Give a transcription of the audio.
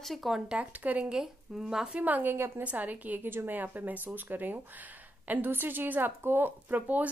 आपसे कांटेक्ट करेंगे, माफ़ी मांगेंगे अपने सारे किए कि जो मैं यहाँ पे महसूस कर रही हूँ। एंड दूसरी चीज़, आपको प्रपोज।